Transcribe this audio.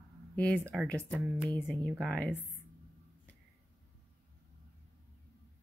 These are just amazing, you guys.